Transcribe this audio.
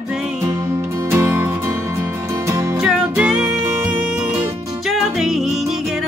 Geraldine, Geraldine, you get